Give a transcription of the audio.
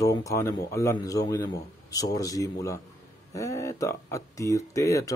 Zawng khan emaw a lan zawngin emaw sawr zim ula, hetah a tir te atang.